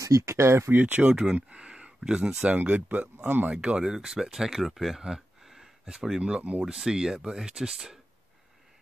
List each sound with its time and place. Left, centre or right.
0.0 s speech: right
0.7 s speech: right
1.0 s speech: centre
2.4 s speech: right
3.5 s speech: centre
6.2 s speech: right
6.6 s speech: centre